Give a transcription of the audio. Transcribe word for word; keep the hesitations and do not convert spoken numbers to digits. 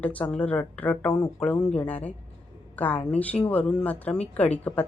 चांगलं रटरटवून उकळवून घेणार आहे. गार्निशिंगवरून मात्र मी कढीपत्ता.